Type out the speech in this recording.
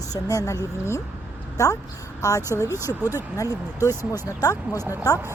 Не наливні, так? А чоловічі будуть наливні. Тобто можна так, можна так.